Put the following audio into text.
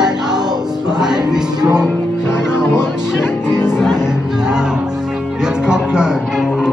Aus, verhalt dich so, kleiner Hund schenkt dir sein Herz. Jetzt kommt Köln.